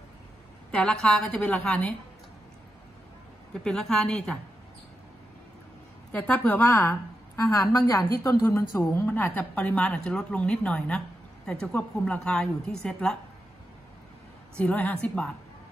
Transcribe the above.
แต่ราคาก็จะเป็นราคานี้ จะเป็นราคานี้จ้ะ แต่ถ้าเผื่อว่าอาหารบางอย่างที่ต้นทุนมันสูง มันอาจจะปริมาณอาจจะลดลงนิดหน่อยนะ แต่จะควบคุมราคาอยู่ที่เซตละ 450 บาท